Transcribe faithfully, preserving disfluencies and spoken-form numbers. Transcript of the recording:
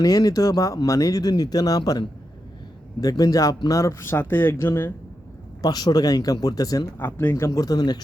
মানিয়ে নিতে হবে, বা মানিয়ে যদি নিতে না পারেন, দেখবেন যে আপনার সাথে একজনে পাঁচশো টাকা ইনকাম করতেছেন, আপনি ইনকাম করতেছেন একশো।